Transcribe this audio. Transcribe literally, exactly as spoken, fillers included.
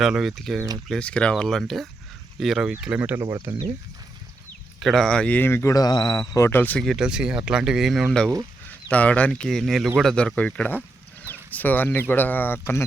వెతికే ప్లేస్కి రావాలంటే ఇరవై కిలోమీటర్లు పడుతుంది. ఇక్కడ ఏమి కూడా హోటల్స్ గీటల్స్ అట్లాంటివి ఏమి ఉండవు. తాగడానికి నీళ్ళు కూడా దొరకవు ఇక్కడ. సో అన్నీ కూడా అక్కడ.